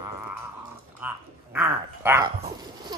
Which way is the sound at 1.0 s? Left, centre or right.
Centre.